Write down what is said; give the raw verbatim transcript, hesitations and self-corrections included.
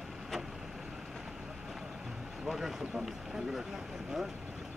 శుభాకాంక్షలు తల్లి. కంగ్రాట్స్.